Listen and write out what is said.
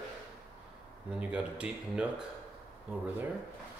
And then you got a deep nook over there.